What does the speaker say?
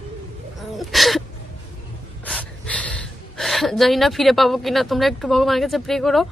জানি না ফিরে পাবো কিনা, তোমরা একটু ভগবানের কাছে প্রে করো।